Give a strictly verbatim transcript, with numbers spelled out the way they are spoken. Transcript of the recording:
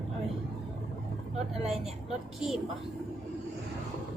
เอ้ย รถอะไรเนี่ย รถคีบเหรอ?